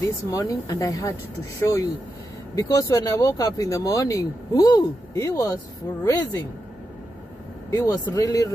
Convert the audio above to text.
This morning, and I had to show you because when I woke up in the morning, whoo, it was freezing. It was really,